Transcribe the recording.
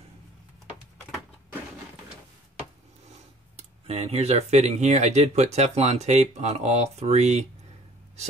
And here's our fitting here. I did put Teflon tape on all three